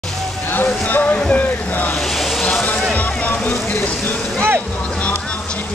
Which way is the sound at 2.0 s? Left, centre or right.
Centre.